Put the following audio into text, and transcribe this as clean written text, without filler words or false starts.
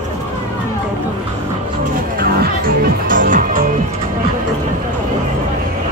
근데도 실내에 나왔습니다. 여기도 진짜 잘했어요.